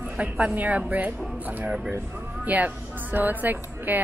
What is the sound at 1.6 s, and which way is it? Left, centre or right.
Speech, centre.